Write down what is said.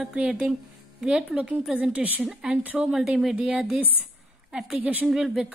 Creating great looking presentation, and through multimedia this application will become.